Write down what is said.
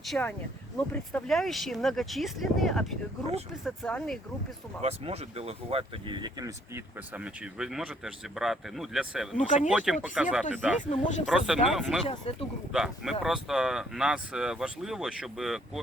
Сумчане, но представляющие многочисленные группы, социальные группы Суман. Вас можуть делегувати тоді якимись підписами, чи ви можете ж зібрати, ну, для себе, щоб Ну, конечно, потім показати. вот все, кто Да. здесь, мы можем Просто создать сейчас эту группу. Да, ми просто нас важливо, щоб